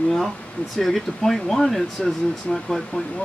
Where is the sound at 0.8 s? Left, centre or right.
Centre.